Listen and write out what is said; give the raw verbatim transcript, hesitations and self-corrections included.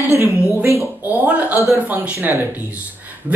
And removing all other functionalities.